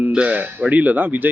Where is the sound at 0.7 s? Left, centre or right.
Right.